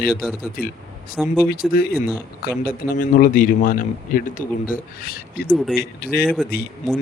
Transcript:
യഥാർത്ഥത്തിൽ സംഭവിച്ചത് എന്ന് കണ്ടെത്തണമെന്നുള്ള തീരുമാനം എടുത്തുകൊണ്ട് ഇതോടെ രേവതി.